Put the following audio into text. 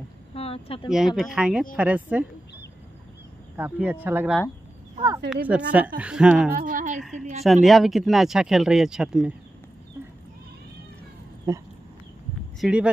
हाँ, छत में यहीं पे खाएंगे फ्रेश से। काफ़ी अच्छा लग रहा है। हाँ, सीढ़ी वगैरह सब कुछ लगा हुआ है, इसीलिए। संध्या भी कितना अच्छा खेल रही है छत में। सीढ़ी।